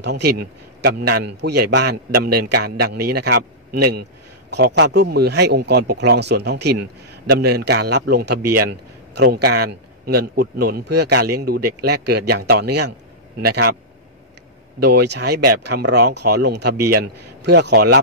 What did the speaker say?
ท้องถิ่นกำนันผู้ใหญ่บ้านดำเนินการดังนี้นะครับ 1. ขอความร่วมมือให้องค์กรปกครองส่วนท้องถิ่นดำเนินการรับลงทะเบียน โครงการเงินอุดหนุนเพื่อการเลี้ยงดูเด็กแรกเกิดอย่างต่อเนื่องนะครับ โดยใช้แบบคำร้องขอลงทะเบียนเพื่อขอรับ